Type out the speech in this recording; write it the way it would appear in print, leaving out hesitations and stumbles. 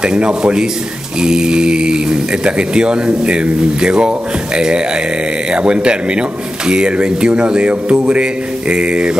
Tecnópolis, y esta gestión llegó a buen término y el 21 de octubre.